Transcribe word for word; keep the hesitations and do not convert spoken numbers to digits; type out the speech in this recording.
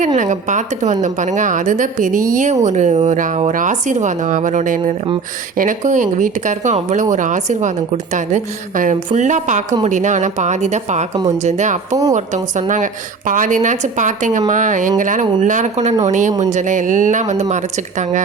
நாங்கள் பார்த்துட்டு வந்தோம் பாருங்கள், அதுதான் பெரிய ஒரு ஒரு ஒரு ஆசீர்வாதம். அவரோட எனக்கும் எங்கள் வீட்டுக்காருக்கும் அவ்வளோ ஒரு ஆசீர்வாதம் கொடுத்தாரு. ஃபுல்லாக பார்க்க முடியல, ஆனால் பாதி தான் பார்க்க முடிஞ்சது. அப்போவும் ஒருத்தவங்க சொன்னாங்க, பாதினாச்சும் பார்த்தீங்கம்மா, எங்களால் உள்ளார கூட நுழைய முடிஞ்சலை, எல்லாம் வந்து மறைச்சிக்கிட்டாங்க.